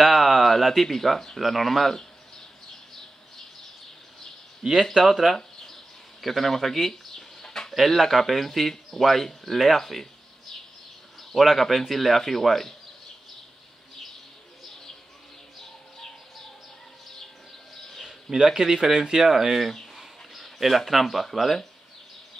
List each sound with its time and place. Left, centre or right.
0.0 s a sound: centre
1.4 s speech: centre
5.0 s speech: centre
5.3 s bird: centre
7.7 s speech: centre
11.3 s speech: centre
18.3 s speech: centre
18.7 s speech: centre